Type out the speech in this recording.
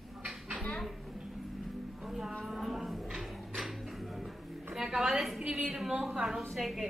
Hola. Me acaba de escribir Moja, no sé qué.